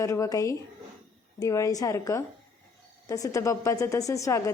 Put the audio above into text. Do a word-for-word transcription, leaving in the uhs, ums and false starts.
सर्व काही दिवाळीसारखं. तसं तर बाप्पाचं तसंच स्वागत.